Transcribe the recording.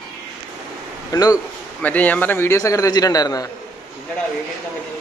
മറ്റേ ഞാൻ പറഞ്ഞ വീഡിയോസൊക്കെ എടുത്ത് വെച്ചിട്ടുണ്ടായിരുന്നാ?